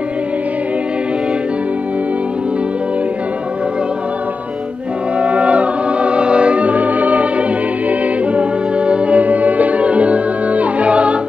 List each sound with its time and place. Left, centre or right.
5.2 s music: right